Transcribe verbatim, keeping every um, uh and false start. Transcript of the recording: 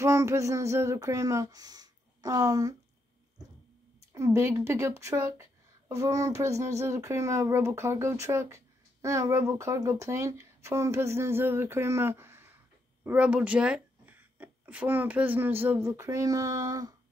Former Prisoners of the Crema, um, big pickup truck, a former Prisoners of the Crema rebel cargo truck, no, rebel cargo plane, former Prisoners of the Crema rebel jet, former Prisoners of the Crema.